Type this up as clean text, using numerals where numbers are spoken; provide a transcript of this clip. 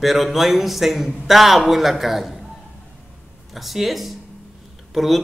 Pero no hay un centavo en la calle. Así es. Producto.